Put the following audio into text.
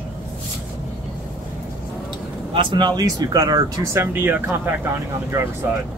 Last but not least, we've got our 270 compact awning on the driver's side.